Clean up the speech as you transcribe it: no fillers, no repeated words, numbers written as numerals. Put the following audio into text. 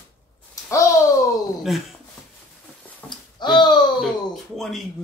Oh! Oh! The 20.